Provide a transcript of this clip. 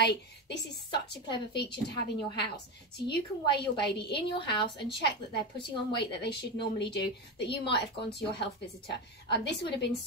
This is such a clever feature to have in your house. So you can weigh your baby in your house and check that they're putting on weight that they should normally do, that you might have gone to your health visitor. This would have been